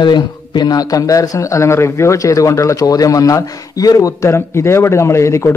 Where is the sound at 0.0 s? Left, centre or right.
Left.